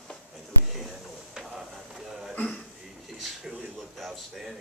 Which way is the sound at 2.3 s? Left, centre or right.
Left.